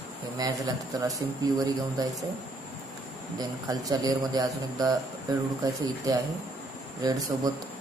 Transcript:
हे match झाल्यानंतर त्याला simply worry घेऊन जायचं आहे. Then खालच्या लेअरमध्ये अजून एकदा रेड हुडकायचं, इथे आहे रेडसोबत.